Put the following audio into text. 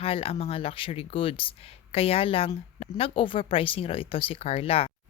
Mahal ang mga luxury goods. Kaya lang, nag-overpricing raw ito si Carla.